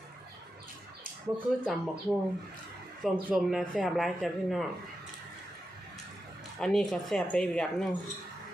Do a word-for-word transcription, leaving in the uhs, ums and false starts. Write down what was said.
บ่คือตำบักหุ่ง ส้มๆนะแซ่บหลายจ้ะพี่น้อง อันนี้ก็แซ่บไปแบบหนึง